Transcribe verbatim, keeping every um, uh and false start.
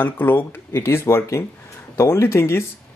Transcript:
Unclogged, it is working. The only thing is